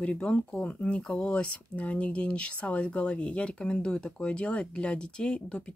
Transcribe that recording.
Ребенку не кололось, нигде не чесалось в голове. Я рекомендую такое делать для детей до 5.